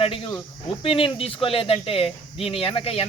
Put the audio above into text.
అడిగి ఒపీనియన్ తీసుకోలేదంటే దీని వెనక.